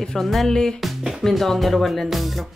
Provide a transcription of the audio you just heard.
Ifrån Nelly. Min Daniel Wellington klocka.